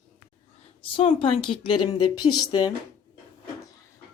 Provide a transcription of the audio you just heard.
Son pankeklerim de pişti.